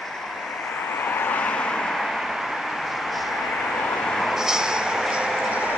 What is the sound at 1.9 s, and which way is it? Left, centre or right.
Vehicle, centre.